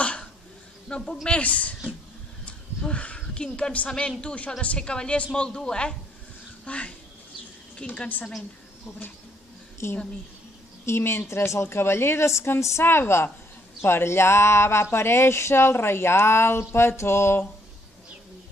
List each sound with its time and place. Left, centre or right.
0.0 s a sound: left
1.4 s speech: left
2.4 s a sound: left
4.2 s a woman's voice: centre
9.8 s speech: left
10.9 s speech: left
12.3 s speech: left
12.8 s a woman's voice: left